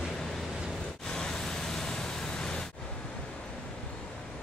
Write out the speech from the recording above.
(no speech)